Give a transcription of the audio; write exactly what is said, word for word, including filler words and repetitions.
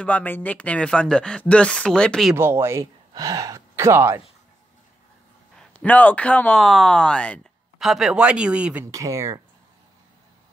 About my nickname if I'm the, the Slippy Boy. God. No, come on. Puppet, why do you even care?